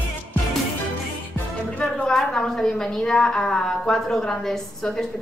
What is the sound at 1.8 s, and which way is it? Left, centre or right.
Music, centre.